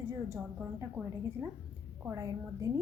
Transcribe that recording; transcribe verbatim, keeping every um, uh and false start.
যে জল গরমটা করে রেখেছিলাম কড়াইয়ের মধ্যে নিয়ে।